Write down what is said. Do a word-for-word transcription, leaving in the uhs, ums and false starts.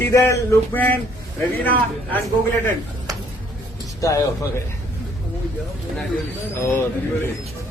Sheethal, Lukman, Raveena and Gokulettan. ഇഷ്ടായോ? ഓ.